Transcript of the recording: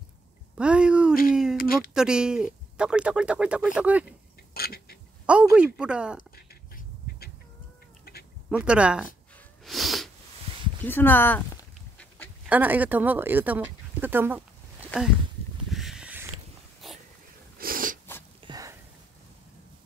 아이고, 우리 목도리 또글또글또글또글또글. 어우구 이쁘라. 목도라. 길순아, 아나 이거 더 먹어, 이거 더 먹어, 이거 더 먹어. 아휴.